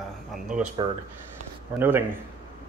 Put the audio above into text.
On Lewisburg. We're noting